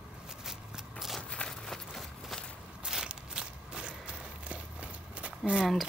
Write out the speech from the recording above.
And